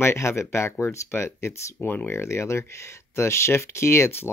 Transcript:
Might have it backwards, but it's one way or the other. The shift key, it's